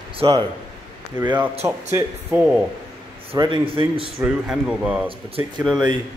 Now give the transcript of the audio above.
So here we are, top tip for threading things through handlebars, particularly